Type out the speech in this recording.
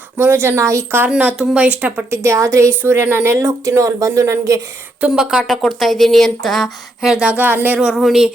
ಮನೋಜ, ನಾ ಈ ಕಾರ್ನ ತುಂಬ ಇಷ್ಟಪಟ್ಟಿದ್ದೆ, ಆದರೆ ಈ ಸೂರ್ಯ ನಾನು ಎಲ್ಲಿ ಹೋಗ್ತೀನೋ ಅಲ್ಲಿ ಬಂದು ನನಗೆ ತುಂಬ ಕಾಟ ಕೊಡ್ತಾ ಇದ್ದೀನಿ ಅಂತ ಹೇಳಿದಾಗ ಅಲ್ಲೇ ಇರುವ ರೋಹಿಣಿ.